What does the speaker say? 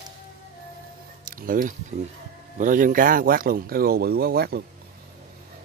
Lưỡi bữa đó dân cá quát luôn, cái gô bự quá quát luôn.